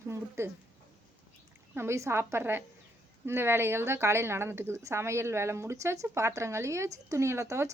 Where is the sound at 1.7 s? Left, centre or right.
Right.